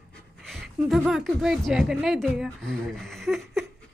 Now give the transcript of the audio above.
दबा के बैठ जाएगा, नहीं देगा। नहीं।